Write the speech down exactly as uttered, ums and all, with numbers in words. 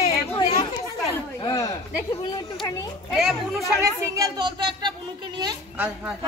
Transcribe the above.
দেখি বুনু একটুখানি। এ বুনুর সঙ্গে সিঙ্গেল তোলতো একটা বুনুকে নিয়ে।